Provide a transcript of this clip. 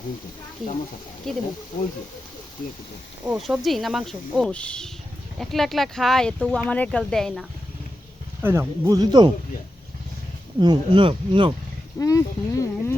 কি কি দেবো? ও সবজি না মাংস? ও একলা একলা খায়, তো আমার এক গাল দেয় না। এই না, বুঝলি তো? না না। হুম হুম।